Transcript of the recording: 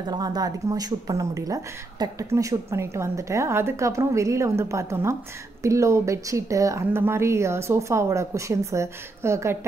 அதெல்லாம் வந்து அதிகமாக ஷூட் பண்ண முடியல. டக் டக்குன்னு ஷூட் பண்ணிட்டு வந்துட்டேன். அதுக்கப்புறம் வெளியில் வந்து பார்த்தோன்னா பில்லோ, பெட்ஷீட்டு, அந்த மாதிரி சோஃபாவோட குஷன்ஸு, கட்டை.